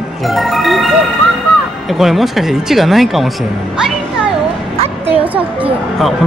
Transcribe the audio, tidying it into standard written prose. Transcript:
0。これもしかして1がないかもしれない。あったよ。あったよ、さっき。あ、本